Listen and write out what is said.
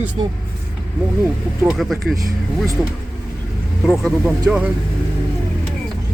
Ну, тут трохи такий виступ, трохи додам тяги.